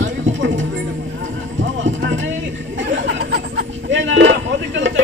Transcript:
ಯಾರಿಗೂ ಬರುವುದು ಬೇಡ. ಏನ ಹೋದ ಕೆಲಸ.